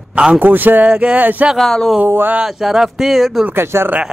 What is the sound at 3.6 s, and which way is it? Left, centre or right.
Speech, right.